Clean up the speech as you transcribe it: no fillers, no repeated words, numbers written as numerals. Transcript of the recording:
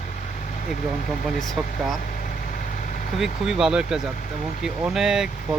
এগ্রোয়ান কোম্পানির ছক্কা খুবই খুবই ভালো একটা জাত এবং কি অনেক ফল।